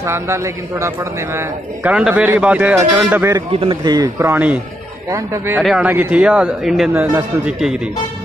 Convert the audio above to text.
शानदार, लेकिन थोड़ा पढ़ने में। करंट अफेयर की बात है, करंट अफेयर कितनी थी पुरानी? करंट अफेयर हरियाणा की थी या Indian national GK की थी?